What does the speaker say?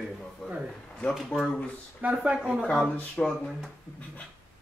Motherfucker. Right. Zuckerberg was Matter of fact, in college struggling.